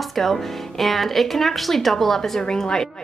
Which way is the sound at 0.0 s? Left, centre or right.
Centre.